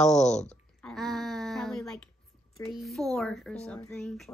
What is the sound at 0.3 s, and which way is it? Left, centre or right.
Speech, left.